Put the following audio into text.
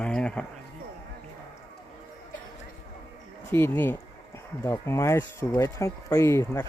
นะครับ ที่นี่ ดอกไม้สวยทั้งปีนะ